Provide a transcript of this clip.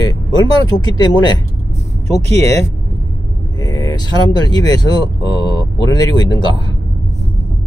얼마나 좋기 때문에 좋기에 사람들 입에서 오르내리고 있는가.